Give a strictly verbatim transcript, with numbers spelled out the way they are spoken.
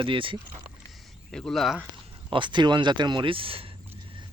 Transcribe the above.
দিয়েছি। এগুলা অস্থির ওয়ান জাতের মরিচ।